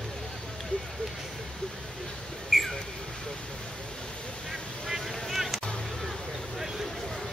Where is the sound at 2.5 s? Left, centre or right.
Centre.